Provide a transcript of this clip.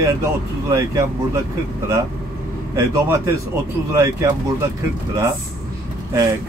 Yerde 30 lirayken burada 40 lira. Domates 30 lirayken burada 40 lira.